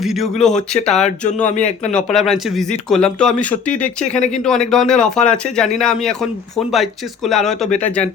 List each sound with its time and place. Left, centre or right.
0.0 s speech: centre
7.3 s speech: centre